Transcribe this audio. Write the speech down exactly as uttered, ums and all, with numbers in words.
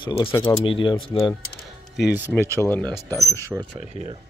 So it looks like all mediums, and then these Mitchell and Ness Dodger shorts right here.